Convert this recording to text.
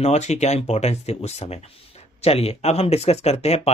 कन्नौज की क्या इंपॉर्टेंस थी उस समय। चलिए अब हम डिस्कस करते हैं।